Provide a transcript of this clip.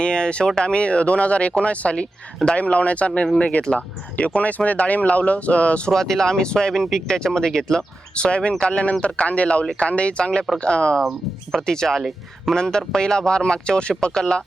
आणि शेवट आम्ही 2019 साली डाळिंब लावण्याचा निर्णय घेतला. 19मध्ये डाळिंब लावलं. सुरुवातीला आम्ही सोयाबीन पीक त्याच्यामध्ये घेतलं. सोयाबीन काढल्यानंतर कांदे लावले. कांदेही चांगल्या प्रतीचे आले. मग नंतर पहिला भार मागच्या वर्षी पकडला.